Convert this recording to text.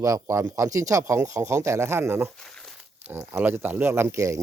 ว่าความชื่นชอบของแต่ละท่านนะเนาะ เอาเราจะตัดเลือกลำแก่